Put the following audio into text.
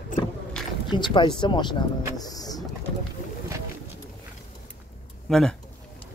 Ikkinchi pozitsiya mashinamiz. Mana.